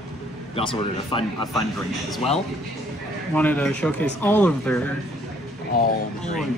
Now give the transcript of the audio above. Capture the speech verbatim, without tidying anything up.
We also ordered a fun a fun drink as well. Wanted to showcase all of their All the drinks.